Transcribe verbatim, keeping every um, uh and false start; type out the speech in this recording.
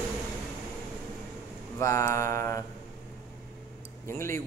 Và những ly.